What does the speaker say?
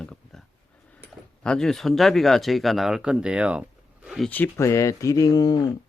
겁니다. 나중에 손잡이가 저희가 나갈 건데요. 이 지퍼에 D링.